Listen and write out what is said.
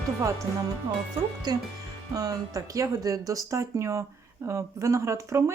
Готувати нам фрукти. Так, ягоди достатньо, виноград промитий.